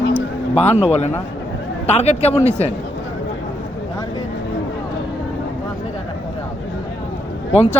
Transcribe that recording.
52 বলে না? টার্গেট কেমন নিছেন? 50।